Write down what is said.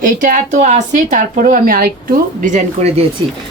এটা তো আছে, তারপরেও আমি আরেকটু ডিজাইন করে দিয়েছি।